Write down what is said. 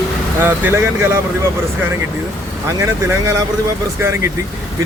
തിലകൻ കലാപ്രതിഭാ പുരസ്കാരം കിട്ടിയത്. അങ്ങനെ തിലകൻ കലാപ്രതിഭാ പുരസ്കാരം കിട്ടി.